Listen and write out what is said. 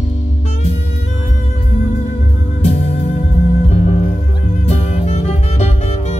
(no speech)